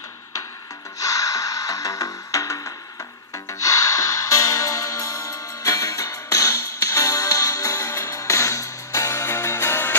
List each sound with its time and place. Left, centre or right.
0.9 s music: left